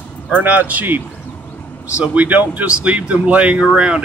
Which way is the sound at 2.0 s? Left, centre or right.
Centre.